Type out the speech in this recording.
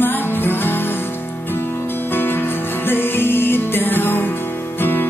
My pride and I lay it down.